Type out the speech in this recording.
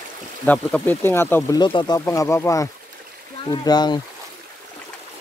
Dapat kepiting atau belut atau apa nggak apa-apa. Udang.